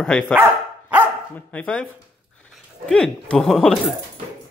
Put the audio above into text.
High five. High five. Good boy.